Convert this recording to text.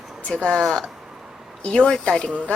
제가 2월 달인가?